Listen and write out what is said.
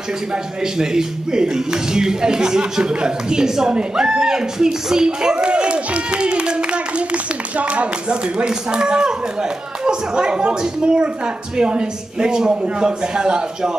Shows imagination that he's used every inch of the Pleasance He's on it, every inch. We've seen every inch, including the magnificent dials. That was lovely. The way he sang that clear way. Also, I wanted more of that, to be honest. Later on, we'll plug the hell out of Giles.